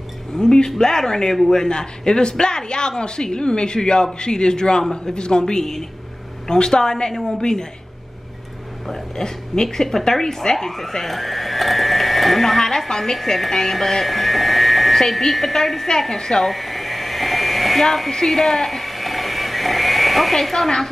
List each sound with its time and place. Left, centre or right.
0.4 s a man's voice: left
5.4 s a man's voice: centre
8.8 s a man's voice: centre
14.0 s a sound: centre
15.0 s speech: centre
16.2 s a man's voice: left
16.4 s a sound: centre
18.1 s speech: centre
18.8 s a sound: centre
20.4 s speech: centre